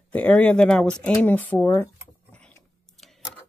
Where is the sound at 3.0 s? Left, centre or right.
Centre.